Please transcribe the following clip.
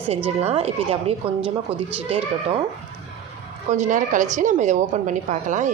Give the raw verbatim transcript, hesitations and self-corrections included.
செஞ்சிடலாம். இப்போ இது அப்படியே கொஞ்சமாக கொதிச்சுட்டே இருக்கட்டும். கொஞ்ச நேரம் கழித்து நம்ம இதை ஓப்பன் பண்ணி பார்க்கலாம்.